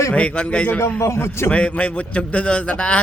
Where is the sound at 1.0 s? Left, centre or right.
Left.